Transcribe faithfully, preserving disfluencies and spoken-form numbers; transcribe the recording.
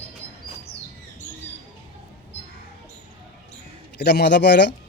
এটা মাদা পায়রা।